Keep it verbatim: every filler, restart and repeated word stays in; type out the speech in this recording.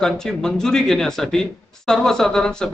मंजुरी घेण्यासाठी सर्वसाधारण सभेत.